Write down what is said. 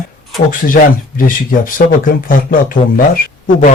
oksijen bileşik yapsa bakın farklı atomlar bu